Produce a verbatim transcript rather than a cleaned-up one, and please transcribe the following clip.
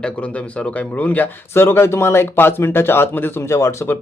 करून तुम्ही सर्व काही मिळवून घ्या. सर्व काही तुम्हाला एक पाच मिनिटाच्या आतमध्ये तुमच्या व्हॉट्सअपवर.